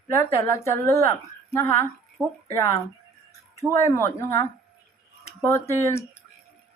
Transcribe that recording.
แล้วแต่เราจะเลือกนะคะ ทุกอย่าง ช่วยหมดนะคะ โปรตีน